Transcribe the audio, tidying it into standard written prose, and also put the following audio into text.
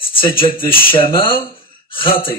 Tettaǧǧa-d ccama, xaṭi.